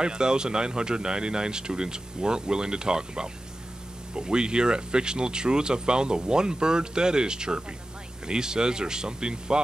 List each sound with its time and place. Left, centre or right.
0.0 s speech: right